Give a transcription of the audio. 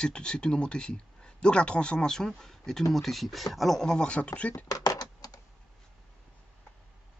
C'est une homothétie. Donc la transformation est une homothétie. Alors on va voir ça tout de suite.